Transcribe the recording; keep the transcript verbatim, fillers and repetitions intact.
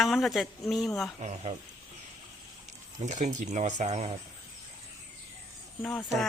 มันก็จะมีมั้งเหรอ อ๋อครับ มันจะขึ้นกลิ่นนอซ้างอะครับ นอซา